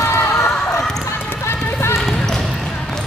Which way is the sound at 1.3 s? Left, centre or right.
Left.